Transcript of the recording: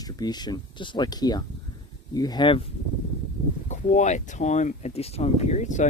Distribution, just like here, you have quiet time at this time period. So.